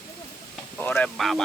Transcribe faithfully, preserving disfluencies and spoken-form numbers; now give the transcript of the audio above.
ওরে বাবা।